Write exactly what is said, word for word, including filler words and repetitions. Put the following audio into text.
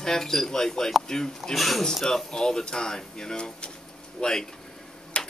Have to like like do different stuff all the time, you know? Like.